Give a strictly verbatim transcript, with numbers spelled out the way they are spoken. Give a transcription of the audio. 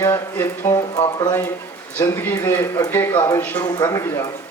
ایتھوں اپنا ہی زندگی دے اگے کارج شروع کرن گیاں۔